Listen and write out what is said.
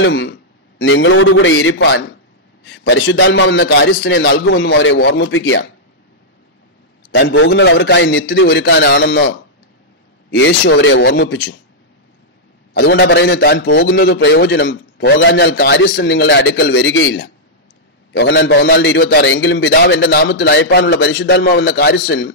നിങ്ങളോടുകൂടെ ഇരിപ്പാൻ പരിശുദ്ധാത്മാവെന്ന കാര്യസ്ഥനെ നൽകുമെന്നും അവരെ ഓർമ്മിപ്പിക്കുകയാണ്. താൻ പോകുന്നത് അവർക്കായി നിത്യത ഒരുക്കാനാണെന്ന് യേശു അവരെ ഓർമ്മിപ്പിച്ചു. അതുകൊണ്ടാണ് പറയുന്നത്, താൻ പോകുന്നത് പ്രയോജനം, പോകാഞ്ഞാൽ കാര്യസ്ഥൻ നിങ്ങളുടെ അടുക്കൽ വരികയില്ല. യോഹന്നാൻ 14:26, എങ്കിലും പിതാവ് എന്റെ നാമത്തിൽ അയപ്പാനുള്ള പരിശുദ്ധാത്മാവെന്ന കാര്യസ്ഥൻ.